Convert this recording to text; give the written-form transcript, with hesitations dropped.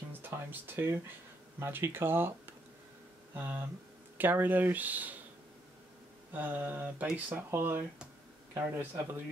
Times 2, Magikarp, Gyarados, base set holo, Gyarados Evolution.